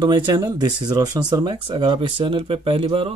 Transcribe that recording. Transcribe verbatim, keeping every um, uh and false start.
To my channel, this is Roshan Sir Max. अगर आप इस चैनल पे पहली बार हो।